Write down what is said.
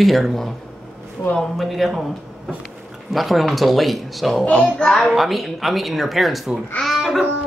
Be here tomorrow. Well, when you get home. I'm not coming home until late, so I'm eating your parents' food.